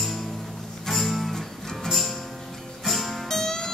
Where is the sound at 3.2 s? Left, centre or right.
Centre.